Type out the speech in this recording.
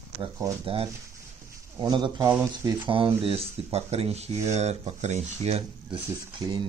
Record that. One of the problems we found is the puckering here, puckering here. This is clean.